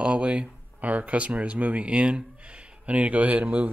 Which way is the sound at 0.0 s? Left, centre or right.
Centre.